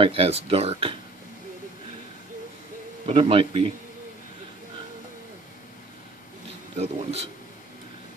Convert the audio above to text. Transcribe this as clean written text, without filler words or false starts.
As dark, but it might be. The other ones.